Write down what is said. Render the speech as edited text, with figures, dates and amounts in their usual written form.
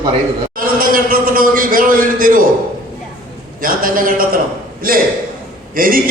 പറയുന്നത്. ആനന്ദം കണ്ടെത്തണമെങ്കിൽ വേറെ വല്ലവരും തരുമോ? ഞാൻ തന്നെ കണ്ടെത്തണം, ഇല്ലേ? എനിക്ക്.